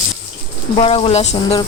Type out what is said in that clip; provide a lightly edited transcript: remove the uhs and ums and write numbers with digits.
বড়াগুলা সুন্দর।